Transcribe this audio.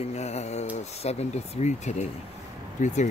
7 to 3 today, 3:30.